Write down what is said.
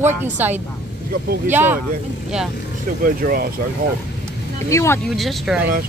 Pork inside. It's got pork inside, yeah? Yeah. Still burns your arse though, hot. If you want, you just try. No, no, it's